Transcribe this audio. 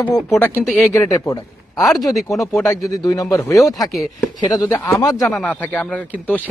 Product কিন্তু এ গ্রেডের product. আর যদি কোনো প্রোডাক্ট যদি 2 নম্বর হয়েও থাকে, সেটা যদি আমার জানা না থাকে, আমরা কিন্তু।